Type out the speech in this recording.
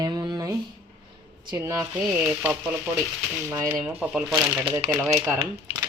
ఏమున్నాయి, చిన్నాకి పప్పుల పొడి, ఇదేమో పప్పుల పొడి అంటాడు, అదే తెల్లవాయి కారం.